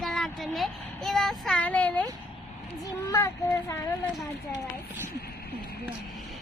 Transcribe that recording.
കളാട്ടുണ്ട്. ഇതാ സാധനമാണ്, ജിമ്മാക്കുന്ന സാധനം കാണിച്ചത്.